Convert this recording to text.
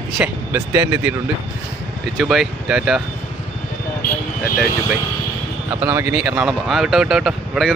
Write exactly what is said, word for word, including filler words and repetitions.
ഷേ ബസ് സ്റ്റാൻഡിൽ എത്തിയിട്ടുണ്ട്. വെച്ചു ബൈ, ടാറ്റ ടാറ്റ വെച്ചു ബൈ. അപ്പം നമുക്കിനി എറണാകുളം പോകാം. ആ വിട്ടോ വിട്ടോ വിട്ടോ ഇവിടെ.